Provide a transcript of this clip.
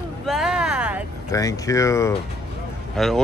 Back. Thank you.